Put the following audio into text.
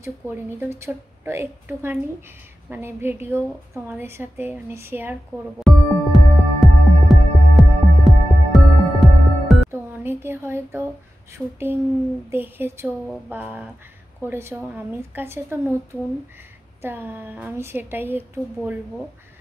কিছু করিনি, তবে ছোট্ট একটুখানি মানে ভিডিও তোমাদের সাথে মানে শেয়ার করব। তো অনেকে হয়তো শুটিং দেখেছো বা করেছো, আমার কাছে তো নতুন, তা আমি সেটাই একটু বলবো।